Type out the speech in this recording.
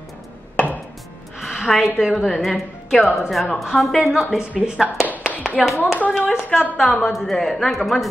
はい、ということでね、今日はこちらのはんぺんのレシピでした。いや、本当に美味しかった、マジで。なんかマジ。